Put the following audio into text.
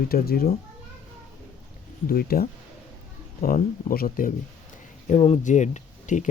দুইটা 0 দুইটা 1 বসাতে হবে এবং জেড ঠিক।